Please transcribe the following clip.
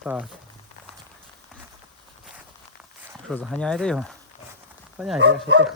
Так. Що, заганяєте його? Заганяйте, я ще тих.